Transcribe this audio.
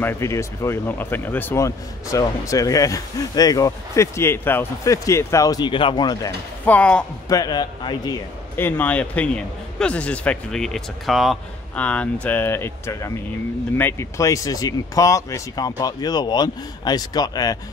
My videos before, you'll know what I think of this one, so I won't say it again. There you go, 58,000. 58,000, you could have one of them. Far better idea, in my opinion, because this is effectively, it's a car, and I mean, there might be places you can park this, you can't park the other one. It's got a